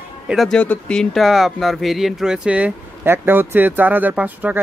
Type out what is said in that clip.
এটা যেহেতু তিনটা আপনার ভেরিয়েন্ট রয়েছে, একটা হচ্ছে 4500 টাকা।